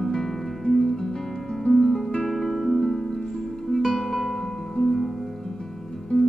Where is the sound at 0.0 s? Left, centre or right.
Centre.